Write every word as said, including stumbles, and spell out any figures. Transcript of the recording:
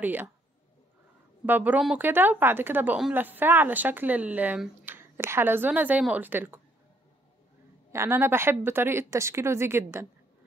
ببرمه كده وبعد كده بقوم لفاه على شكل الحلزونة زي ما قلت لكم. يعني أنا بحب طريقة تشكيله دي جدا.